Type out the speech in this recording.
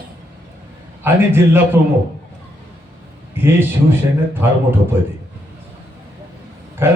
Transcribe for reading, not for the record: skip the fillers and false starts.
आणि जिल्हा प्रमुख हे शिवसेनेत फार मोठं पद आहे.